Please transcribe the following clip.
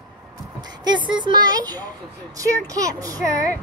This is my cheer camp shirt.